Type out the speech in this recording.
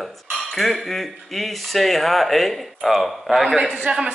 Q-U-I-C-H-E? Oh. Nou, om beter te zeggen met